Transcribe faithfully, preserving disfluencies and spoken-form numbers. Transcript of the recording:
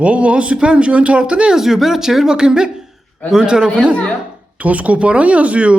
Vallahi süpermiş. Ön tarafta ne yazıyor? Berat çevir bakayım bir. Ön, tarafını. Yazıyor? Toz koparan yazıyor.